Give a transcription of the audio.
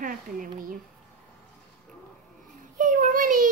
Happening, Yay, we're winning!